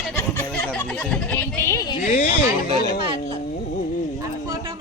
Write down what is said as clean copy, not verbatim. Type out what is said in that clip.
ఏంటి?